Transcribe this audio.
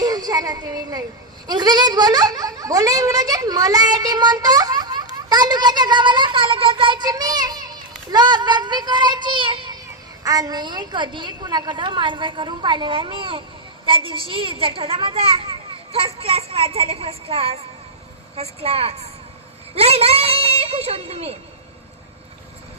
हुशार होते मी लई. इंग्रजीत बोलू बोलू इंग्रजीत मला एटी म्हणतो. तालुक्याच्या गावाला कॉलेजात जायची मी, ल अभ्यास बी करायची आणि कधी कुणाकडं मानवर करून पाहिले नाही मी. त्या दिवशी रिझल्ट होता माझा, first class pass झाले, first class, first class. लई लई खुश होऊन तुम्ही.